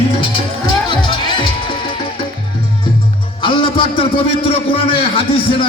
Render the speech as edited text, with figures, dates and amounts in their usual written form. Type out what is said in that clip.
আল্লাহ পাক তার পবিত্র কোরআনে হাদিসে।